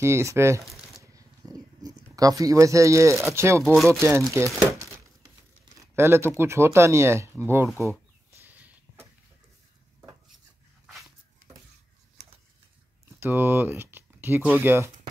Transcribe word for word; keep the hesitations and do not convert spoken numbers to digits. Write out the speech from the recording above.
कि इस पर काफ़ी, वैसे ये अच्छे बोर्ड होते हैं इनके, पहले तो कुछ होता नहीं है बोर्ड को, तो ठीक हो गया।